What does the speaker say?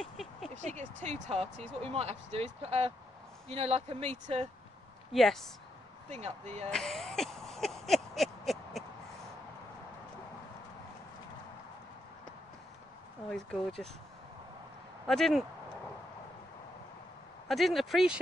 If she gets too tarty, what we might have to do is put a, you know, like a metre Yes. thing up the... Oh, he's gorgeous. I didn't appreciate.